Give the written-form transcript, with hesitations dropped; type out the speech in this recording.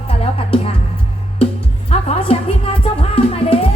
กันแล้วกันค่ะ เอาขอเสียงทีมงานเจ้าภาพหน่อยเร็